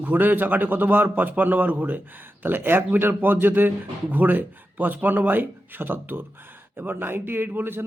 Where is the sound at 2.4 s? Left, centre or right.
Right.